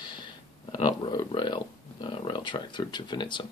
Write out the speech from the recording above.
Not road, rail, rail track through to Vinnitsa.